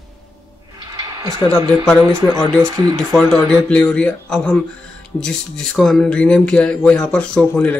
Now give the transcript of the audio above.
इसके बाद आप देख पा रहे होंगे इसमें ऑडियो की default audio play हो रही है। अब हम जिसको हमने रीनेम किया है वो यहाँ पर शो होने लगे।